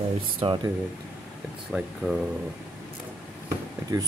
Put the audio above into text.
I started it, it's like it used